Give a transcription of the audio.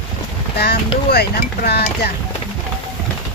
ตามด้วยน้ำปลาจ้ะ